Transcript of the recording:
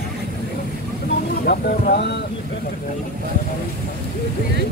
Ya ora.